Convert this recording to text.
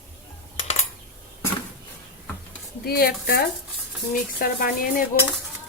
দিয়ে একটা মিক্সার বানিয়ে নেব।